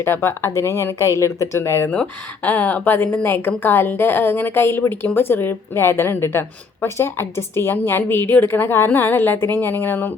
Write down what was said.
അപ്പോൾ അതിനെ ഞാൻ കയ്യിലെടുത്തിട്ടുണ്ടായിരുന്നു. അപ്പോൾ അതിന്റെ നഖം കാലിന്റെ ഇങ്ങനെ കയ്യിൽ പിടിക്കുമ്പോൾ ചെറിയൊരു വേദന ഉണ്ട് കേട്ടോ. പക്ഷേ അഡ്ജസ്റ്റ് ചെയ്യാം. ഞാൻ വീഡിയോ എടുക്കണ കാരണമാണ് എല്ലാത്തിനെയും ഞാനിങ്ങനെ ഒന്നും.